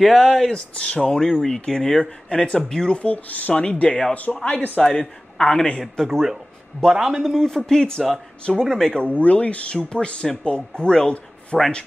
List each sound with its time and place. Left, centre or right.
0.0 s speech: centre
0.5 s speech: centre
6.9 s speech: centre
7.3 s speech: centre
9.1 s speech: left